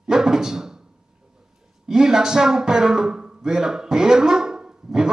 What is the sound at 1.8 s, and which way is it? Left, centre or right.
Speech, centre.